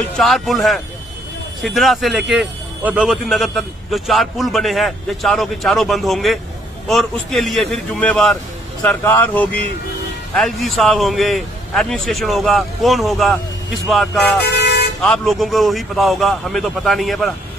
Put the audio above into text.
चार पुल हैं, सिदरा से लेके और भगवती नगर तक जो चार पुल बने हैं, ये चारों के चारों बंद होंगे और उसके लिए फिर जुम्मेवार सरकार होगी, एलजी साहब होंगे, एडमिनिस्ट्रेशन होगा, कौन होगा इस बात का आप लोगों को ही पता होगा, हमें तो पता नहीं है। पर।